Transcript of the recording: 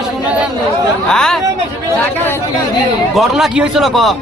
হ্যাঁ, ঘটনা কি হয়েছিল ক?